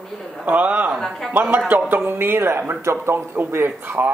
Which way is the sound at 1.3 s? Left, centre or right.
Right.